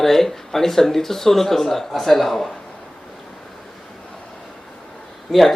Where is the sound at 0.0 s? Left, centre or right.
Centre.